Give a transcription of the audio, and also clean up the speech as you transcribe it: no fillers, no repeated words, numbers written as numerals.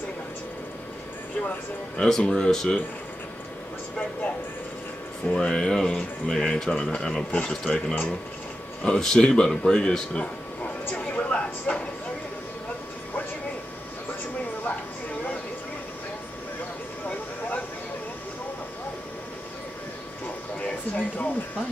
Say nothing to you. You hear what I'm saying? That's some real shit. Respect that. 4 a.m. Nigga ain't trying to have no pictures taken of him. Oh shit, he about to break his shit. What you mean relax? What you mean? What you mean relax? Come on, Kanye. So you don't fight.